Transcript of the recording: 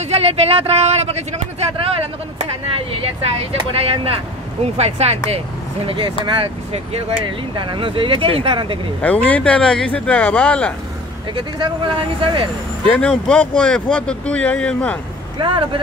Social del pelado Tragabala, porque si no conoces a Tragabala, no conoces a nadie, ya sabes, dice por ahí anda un falsante. Se quiere coger el Instagram, no sé, ¿de qué Instagram te escribe? Es un Instagram que dice Tragabala. El que te saco con la camisa verde. Tiene un poco de foto tuya ahí, hermano. Claro, pero